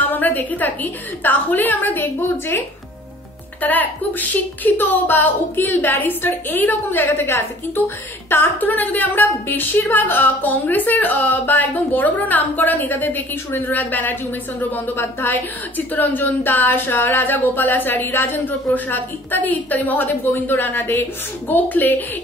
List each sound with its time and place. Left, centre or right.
0.1 s speech: left
3.6 s speech: left